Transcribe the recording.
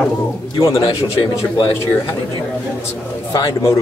You won the national championship last year. How did you find a motivation?